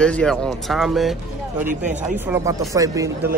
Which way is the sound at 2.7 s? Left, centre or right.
Centre.